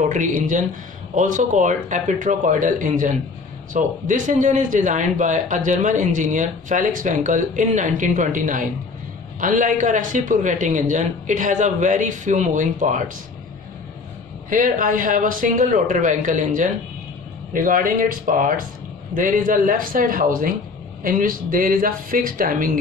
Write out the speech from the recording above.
Rotary engine, also called epitrochoidal engine. So this engine is designed by a German engineer Felix Wankel in 1929. Unlike a reciprocating engine, it has a very few moving parts. Here I have a single rotor Wankel engine. Regarding its parts, there is a left side housing in which there is a fixed timing